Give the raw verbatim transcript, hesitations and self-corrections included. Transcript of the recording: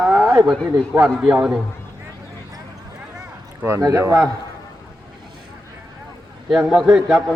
บัดที่นี่ก้อนเดียวนี่ ก้อนเดียว แต่จังว่า ยังบ่เคยจับ。